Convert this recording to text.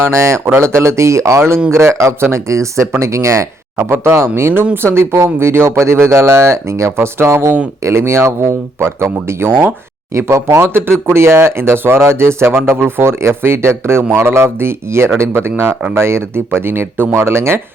ஒரு அழுத்தழுத்தி ஆளுங்கிற ஆப்ஷனுக்கு செட் பண்ணிக்கோங்க. அப்போ தான் மீண்டும் சந்திப்போம் வீடியோ பதிவுகளை நீங்கள் ஃபஸ்ட்டாகவும் எளிமையாகவும் பார்க்க முடியும். இப்போ பார்த்துட்டு இருக்கக்கூடிய இந்த Swaraj 744 FE tractor model of the year அப்படின்னு பார்த்தீங்கன்னா 2018 மாடலுங்க.